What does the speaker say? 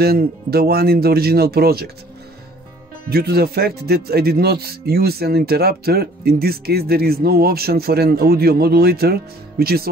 Than the one in the original project. Due to the fact that I did not use an interrupter, in this case there is no option for an audio modulator, which is